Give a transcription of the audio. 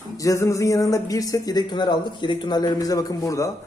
Cihazımızın yanında bir set yedek toner aldık. Yedek tonerlerimize bakın burada.